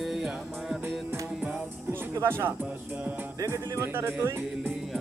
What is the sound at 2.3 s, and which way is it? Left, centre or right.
Music, right.